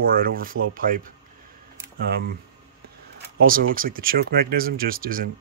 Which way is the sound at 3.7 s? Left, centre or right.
Right.